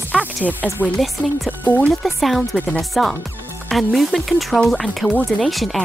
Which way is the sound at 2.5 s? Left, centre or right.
Centre.